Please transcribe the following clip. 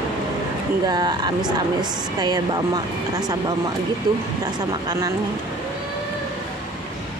Nggak amis-amis kayak Bama, rasa Bama gitu rasa makanannya.